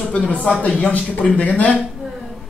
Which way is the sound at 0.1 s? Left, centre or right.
Left.